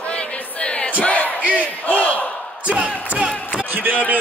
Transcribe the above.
최인호! 짝짝! 기대하며.